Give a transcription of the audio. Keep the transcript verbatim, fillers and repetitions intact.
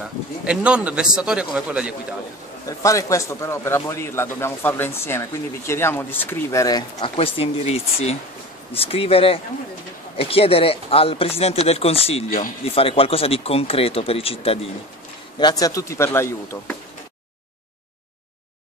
E non vessatoria come quella di Equitalia. Per fare questo però, per abolirla, dobbiamo farlo insieme, quindi vi chiediamo di scrivere a questi indirizzi, di scrivere e chiedere al Presidente del Consiglio di fare qualcosa di concreto per i cittadini. Grazie a tutti per l'aiuto.